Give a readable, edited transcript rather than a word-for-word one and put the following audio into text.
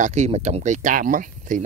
Khi mà trồng cây cam á thì.